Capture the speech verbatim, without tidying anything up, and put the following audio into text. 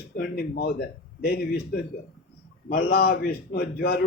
కృష్ణుడిని మౌద దేని విష్ణు మళ్ళా విష్ణు జ్వరుడు.